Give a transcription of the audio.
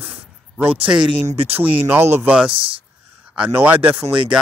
Rotating between all of us. I know I definitely got.